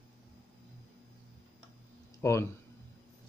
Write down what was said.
On.